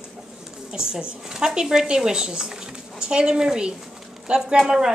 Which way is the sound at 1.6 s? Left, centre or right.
Centre.